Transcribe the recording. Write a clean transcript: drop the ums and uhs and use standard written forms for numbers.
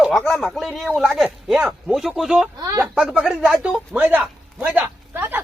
હોકળા મકલી રહી એવું લાગે. હે, હું શું કહું છું? લે, પગ પકડી જાય તું, મયદા મયદા. કાકા.